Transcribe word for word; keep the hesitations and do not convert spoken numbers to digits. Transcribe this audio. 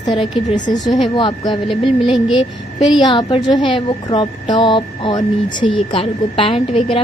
तरह के ड्रेसेस जो है वो आपको अवेलेबल मिलेंगे। फिर यहाँ पर जो है वो क्रॉप टॉप और नीचे ये कार्गो पैंट वगैरह।